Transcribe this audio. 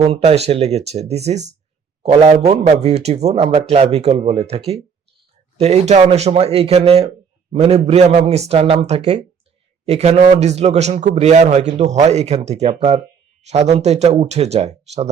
বোনটা এসে লেগেছে। This is collar bone বা বিউটি বোন, আমরা ক্লাভিকল বলে থাকি। তো এইটা অনেক সময় এইখানে ম্যানুব্রিয়াম এবং স্টারনাম থাকে, এখানেও ডিসলোকেশন খুব রেয়ার হয়, কিন্তু হয় এখান থেকে আপনার সাধারণত এটা উঠে যায়।